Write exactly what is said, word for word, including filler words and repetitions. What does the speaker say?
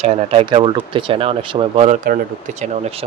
চায় না, টাইগার বল ঢুকতে চায় না, অনেক সময় বড়ের কারণে ঢুকতে চায় না, অনেক সময়।